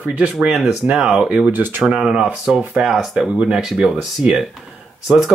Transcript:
If we just ran this now, it would just turn on and off so fast that we wouldn't actually be able to see it. So let's go.